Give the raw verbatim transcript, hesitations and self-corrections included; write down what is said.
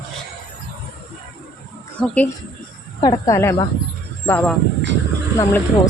Okay, കടക്കാല്ലേ? ബാ ബാ ബാ, നമ്മൾ ക്രോസ്.